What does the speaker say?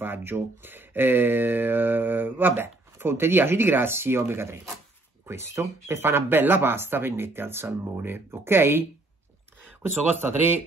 Faggio. Vabbè, fonte di acidi grassi omega 3. Questo per fare una bella pasta pennette al salmone, ok? Questo costa 3.